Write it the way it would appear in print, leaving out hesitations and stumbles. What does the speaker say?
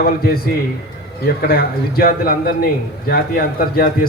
సేవలు చేసి ఇక్కడ విద్యార్థులందరినీ జాతీయ అంతర్జాతీయ.